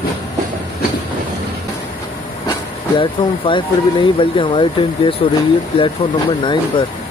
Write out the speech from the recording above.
Platform 5 पर भी नहीं, बल्कि हमारी ट्रेन प्लेस हो रही है प्लेटफॉर्म नंबर 9 पर।